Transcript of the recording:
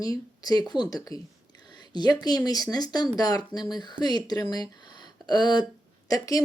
Це як фон такий, якимись нестандартними, хитрими, такими.